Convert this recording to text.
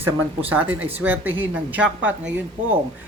Isa man po sa atin ay swertehin ng jackpot ngayon pong